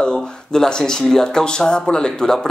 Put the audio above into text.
De la sensibilidad causada por la lectura.